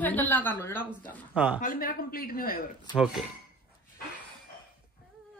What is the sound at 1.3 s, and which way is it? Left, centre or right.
Speech, centre.